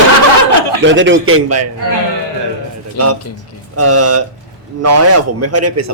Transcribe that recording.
เดี๋ยวจะดูเก่งไป เออ แต่ก็ เก่งเก่ง เออน้อยอ่ะผมไม่ค่อยได้ไป